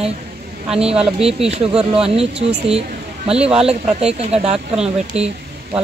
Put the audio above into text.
అని వాళ్ళ బీపీ షుగర్లు అన్నీ చూసి మళ్ళీ వాళ్ళకి ప్రత్యేకంగా డాక్టర్లను పెట్టి.